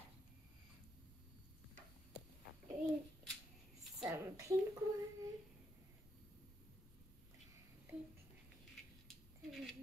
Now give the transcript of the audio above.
Some pink one. Pink.